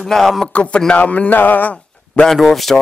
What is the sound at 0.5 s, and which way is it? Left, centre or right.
Speech, left.